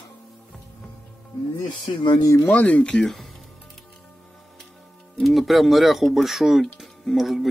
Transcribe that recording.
Не сильно они и маленькие. Прям неряху большую, может быть.